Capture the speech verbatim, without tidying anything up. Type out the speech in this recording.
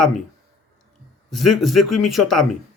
Zwy, zwykłymi ciotami.